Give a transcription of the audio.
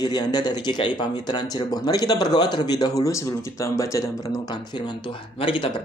Irianda dari GKI Pamitran Cirebon. Mari kita berdoa terlebih dahulu sebelum kita membaca dan merenungkan firman Tuhan. Mari kita berdoa.